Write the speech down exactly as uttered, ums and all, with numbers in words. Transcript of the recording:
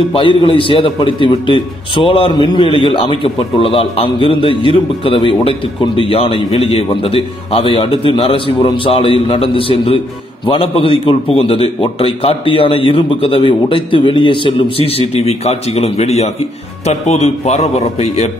பயிர்களை சேதப்படுத்திவிட்டு சோலார் மின்வேலிகள் அமைக்கப்பட்டுள்ளதால் அங்கிருந்த இரும்பு கதவை உடைத்துக் கொண்டு யானை வெளியே வந்தது. அதை அடுத்து நரசிபுரம் சாலையில் நடந்து சென்று வனப்பகுதிக்குள் புகுந்தது. ஒற்றை காட்டு யானை இரும்பு கதவை உடைத்து வெளியே செல்லும் சிசிடிவி காட்சிகளும் வெளியாகி தற்போது பரபரப்பை ஏற்படுத்தியுள்ளது.